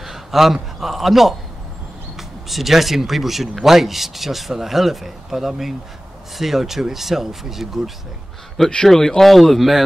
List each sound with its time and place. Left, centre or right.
0.0 s a man's voice: centre
8.8 s speech: centre
9.3 s speech: centre